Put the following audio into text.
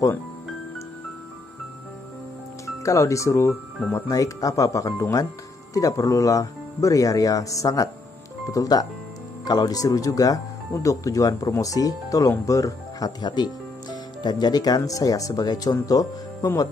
Kalau disuruh memuat naik apa-apa kandungan, tidak perlulah beria-ria sangat. Betul tak? Kalau disuruh juga untuk tujuan promosi, tolong berhati-hati. Dan jadikan saya sebagai contoh memuat.